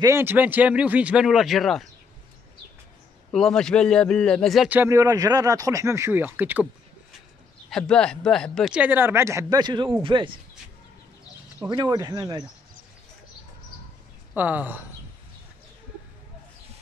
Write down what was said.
فين تبان تامري وفين تبان ولاد جرار؟ والله ما تبان لها بالله، مازال تامري ولاد جرار راه تدخل الحمام شوية كتكب حبه حبه حبه، حتى هذه راه أربعة الحبات ووقفات. وفين هو هذا الحمام هذا؟